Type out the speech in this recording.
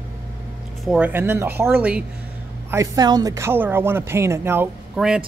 for it. And then the Harley, I found the color I want to paint it. Now, granted,